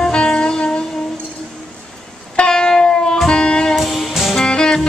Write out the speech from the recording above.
(no speech)